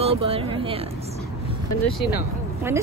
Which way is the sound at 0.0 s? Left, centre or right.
Centre.